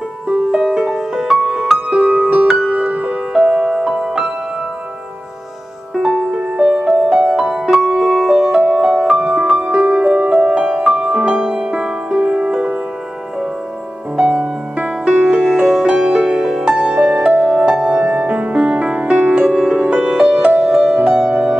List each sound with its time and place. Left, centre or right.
0.3 s music: centre
6.0 s music: centre
11.1 s music: right
14.1 s music: right
15.2 s music: centre
20.0 s music: centre